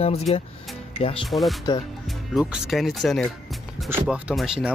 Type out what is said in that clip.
Yaxshi holatda, lyuks konditsioner. Ushbu avtomashina.